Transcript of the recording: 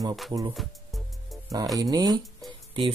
50. Nah, ini di